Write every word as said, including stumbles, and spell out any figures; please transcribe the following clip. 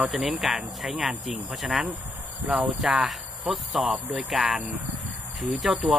เราจะเน้นการใช้งานจริง เพราะฉะนั้นเราจะทดสอบโดยการ ถือเจ้าตัว